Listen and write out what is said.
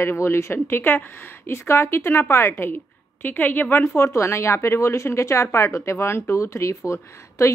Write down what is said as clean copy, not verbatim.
Revolution, ठीक है। इसका कितना पार्ट है ये, ठीक है, ये 1/4 हुआ ना, यहाँ पे रिवोल्यूशन के 4 पार्ट होते हैं, 1 2 3 4। तो।